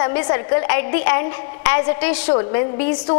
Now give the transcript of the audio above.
Semicircle at the end as it is shown. Means B is to